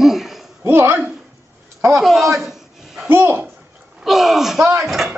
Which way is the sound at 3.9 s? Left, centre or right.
Centre.